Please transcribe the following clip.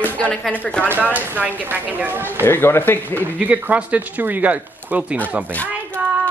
Years ago, and I kind of forgot about it, so now I can get back into it. There you go. And I think, did you get cross stitch too, or you got quilting or something? I got.